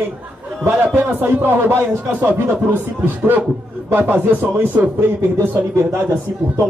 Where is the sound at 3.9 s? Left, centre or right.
Right.